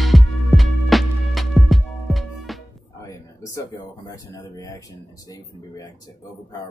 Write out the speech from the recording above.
Oh yeah, man. What's up, y'all? Welcome back to another reaction, and today we're gonna be reacting to Overpower.